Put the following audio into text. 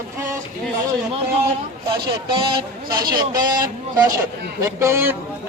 651, 651, 651, 651.